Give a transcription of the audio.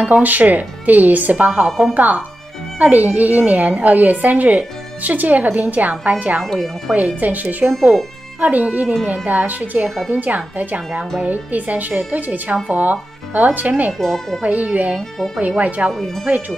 公室第18号公告，2011年2月3日，世界和平奖颁奖委员会正式宣布，2010年的世界和平奖得奖人为第三世多杰羌佛和前美国国会议员、国会外交委员会主。